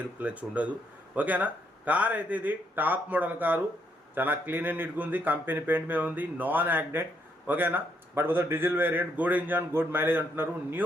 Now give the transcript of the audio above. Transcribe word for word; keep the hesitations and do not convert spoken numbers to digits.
Clutch ఉండదు, ఓకేనా? Car అయితే ఇది top model car, చాలా క్లీన్ అండ్ నీట్గా ఉంది. కంపెనీ పెయింట్ మీద ఉంది, నాన్ యాక్సిడెంట్, ఓకేనా? బట్ పోతే diesel variant, good engine, good mileage అంటున్నారు. న్యూ.